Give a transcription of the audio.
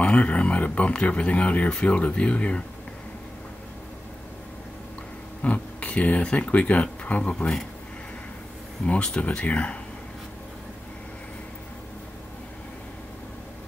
Monitor, I might have bumped everything out of your field of view here. Okay, I think we got probably most of it here.